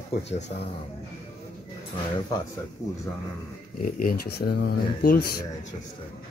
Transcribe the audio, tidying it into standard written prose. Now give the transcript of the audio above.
Purchase one of the pastor pools and You interested in one of them pools? Yeah, interested.